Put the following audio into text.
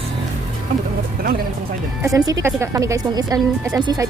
SM City kasi kami guys, kung SMC side.